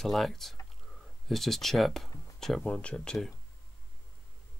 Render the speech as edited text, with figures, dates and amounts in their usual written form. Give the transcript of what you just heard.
Select. It's just chirp, chirp 1, chirp 2.